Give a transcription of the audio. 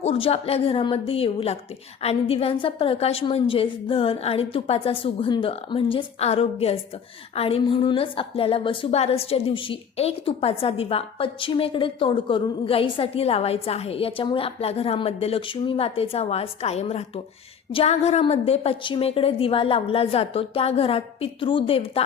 ऊर्जा आपल्या घरामध्ये येऊ लागते आणि दिव्यांचा प्रकाश म्हणजेच धन आणि तुपाचा सुगंध म्हणजेच आरोग्य असतं. आणि म्हणूनच आपल्याला वसुबारसच्या दिवशी एक तुपाचा दिवा पश्चिमेकडे तोंड करून गाईसाठी लावायचा आहे. याच्यामुळे आपल्या घरामध्ये लक्ष्मी मातेचा वास कायम राहतो. ज्या घरामध्ये पश्चिमेकडे दिवा लावला जातो त्या घरात पितृदेवता.